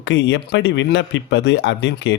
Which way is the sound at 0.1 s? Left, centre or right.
Left.